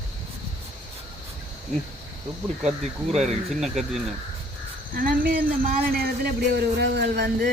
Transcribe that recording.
எப்படி கத்தி கூறா இருக்கு, சின்ன கத்தி என்ன. ஆனாமே இந்த மாலை நேரத்தில் இப்படி ஒரு உறவுகள் வந்து.